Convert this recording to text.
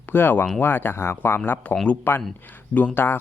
เพื่อหวังว่าจะหาความลับของรูปปั้น ดวงตา